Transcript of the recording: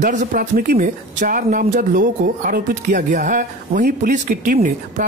दर्ज प्राथमिकी में 4 नामजद लोगों को आरोपित किया गया है। वहीं पुलिस की टीम ने।